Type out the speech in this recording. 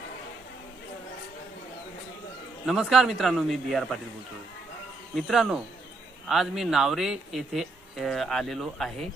नमस्कार मित्रांनो, मी BR Patil बोलतो. मित्रांनो, आज मी नावरे येथे आलेलो आहे.